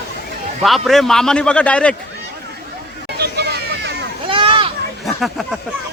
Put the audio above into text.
बाप रे, मामाने बघा डायरेक्ट.